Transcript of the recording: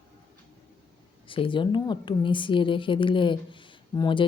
সেই জন্য একটু মিশিয়ে রেখে দিলে মজে।